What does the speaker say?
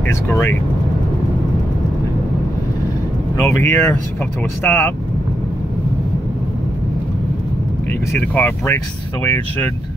It's great. And over here, so we come to a stop. And you can see the car brakes the way it should.